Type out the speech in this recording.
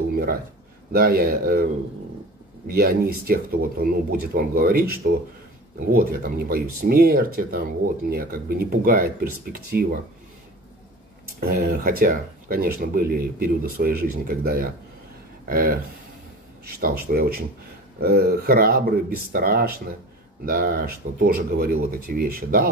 Умирать. Да, я не из тех, кто вот, ну, будет вам говорить, что вот я там не боюсь смерти, там вот меня как бы не пугает перспектива. Хотя, конечно, были периоды в своей жизни, когда я считал, что я очень храбрый, бесстрашный, да, что тоже говорил вот эти вещи. Да,